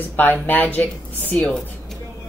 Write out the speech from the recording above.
By magic sealed.